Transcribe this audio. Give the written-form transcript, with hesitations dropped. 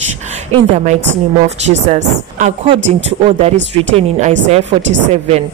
In the mighty name of Jesus. According to all that is written in Isaiah 47.